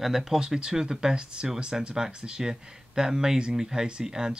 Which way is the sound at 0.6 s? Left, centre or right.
Right.